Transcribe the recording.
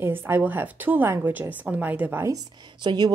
Is I will have two languages on my device. So you will